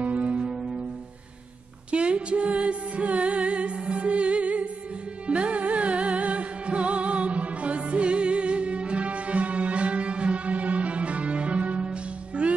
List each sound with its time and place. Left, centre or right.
0.0 s music: right
1.9 s music: right